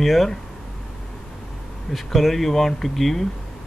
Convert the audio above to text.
Here, which color you want to give.